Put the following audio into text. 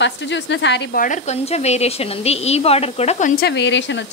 First చూసిన sari border కొంచెం variation ఉంది, ఈ బార్డర్ కూడా కొంచెం వేరియేషన్.